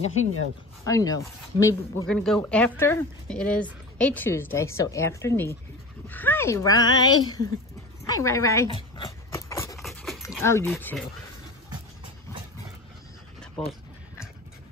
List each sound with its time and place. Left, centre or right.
0.1 s speech: left
0.8 s speech: centre
8.0 s dog: centre